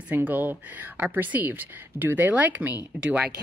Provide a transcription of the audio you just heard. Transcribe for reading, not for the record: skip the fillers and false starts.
Single are perceived. Do they like me? Do I